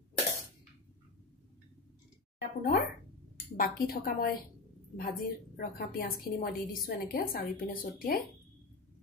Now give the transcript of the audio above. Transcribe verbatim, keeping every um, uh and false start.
পুনৰ বাকী থকা মই ভাজি ৰখা পিঁয়াজখিনি মই দি দিছোঁ এনেকৈ চাৰিওপিনে ছটিয়াই।